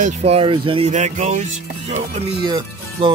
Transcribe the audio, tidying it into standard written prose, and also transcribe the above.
As far as any of that goes, so let me lower.